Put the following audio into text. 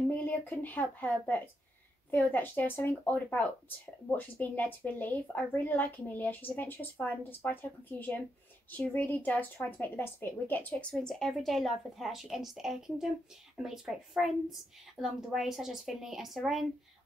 Amelia couldn't help her but feel that there was something odd about what she's been led to believe. I really like Amelia. She's adventurous, fun, despite her confusion. She really does try to make the best of it. We get to experience everyday life with her as she enters the Air Kingdom and meets great friends along the way, such as Finley and Seren.